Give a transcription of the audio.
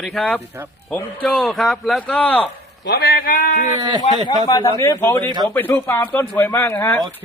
สดีครับ ผมโจ้ครับแล้วก็ ผมเองครับศิวัฒน์ครับมาทางนี้ผมพอดีผมไปดูปาล์มต้นสวยมากนะฮะ